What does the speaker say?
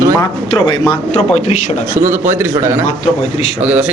মাত্র ভাই, মাত্র 3500 টাকা। শুধুমাত্র 3500 টাকা না? মাত্র 3500। ওকে দর্শক।